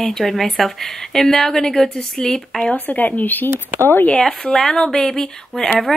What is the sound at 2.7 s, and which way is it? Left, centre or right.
Speech, left.